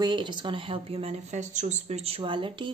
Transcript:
Way it is going to help you manifest through spirituality.